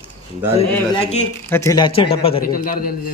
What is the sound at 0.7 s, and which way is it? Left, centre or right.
Speech, centre.